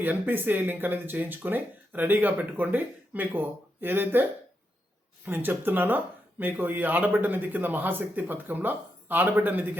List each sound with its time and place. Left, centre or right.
0.0 s speech: right